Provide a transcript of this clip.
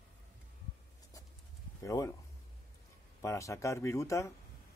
Pero bueno, para sacar viruta.